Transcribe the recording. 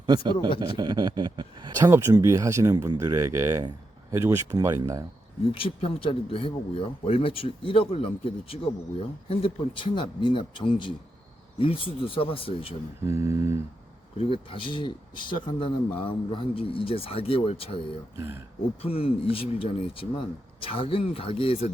서로가 지금. 창업 준비하시는 분들에게 해주고 싶은 말 있나요? 60평짜리도 해보고요. 월 매출 1억을 넘게도 찍어보고요. 핸드폰 체납, 미납, 정지 일수도 써봤어요, 저는. 그리고 다시 시작한다는 마음으로 한 지 이제 4개월 차예요. 오픈은 20일 전에 했지만 작은 가게에서.